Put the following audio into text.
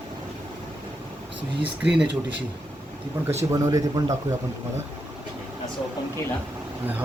So ही screen आहे छोटीशी, ती पण कशी बनवली ती पण दाखवूया आपण तुम्हाला. असं ओपन केला. आणि हा.